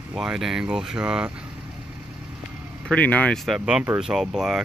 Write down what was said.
Wide angle shot. Pretty nice. That bumper's all black.